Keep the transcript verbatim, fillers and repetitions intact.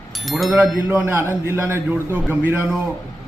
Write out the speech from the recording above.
વડોદરા જિલ્લો અને આણંદ જિલ્લાને જોડતો ગંભીરાનો.